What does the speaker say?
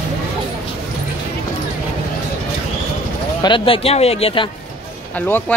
ભરતભાઈ ક્યાં વયા ગયા હતા? આ લોક.